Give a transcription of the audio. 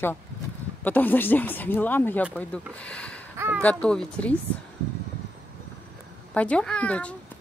Потом дождемся Милану, я пойду готовить рис. Пойдем, дочь?